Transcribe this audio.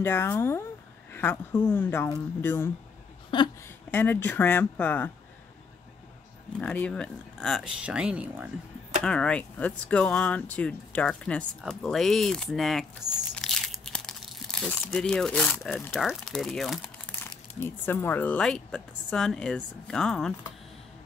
Houndoom, Doom, and a Drampa. Not even a shiny one. All right, let's go on to Darkness Ablaze next. This video is a dark video. Need some more light, but the sun is gone.